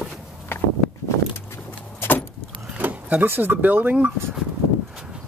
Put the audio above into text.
Now this is the building.